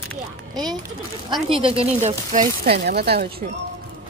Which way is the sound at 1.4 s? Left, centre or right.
Centre.